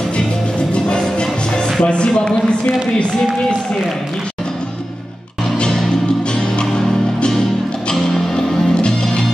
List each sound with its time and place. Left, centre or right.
0.7 s music: left
1.8 s speech: left
7.9 s music: centre